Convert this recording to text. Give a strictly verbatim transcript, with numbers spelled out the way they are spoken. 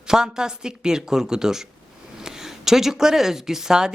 Fantastik bir kurgudur. Çocuklara özgü sade.